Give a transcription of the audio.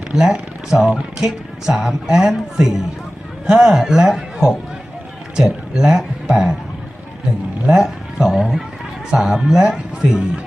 และ2 kick 3 and 4 5และ6 7และ8 1และ2 3และ4